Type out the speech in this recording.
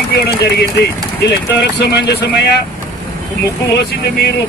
ఇవ్వడం జరిగింది. ఇలా ఎంతవరకు సమంజసమయ్యా? ముగ్గు పోసింది మీరు.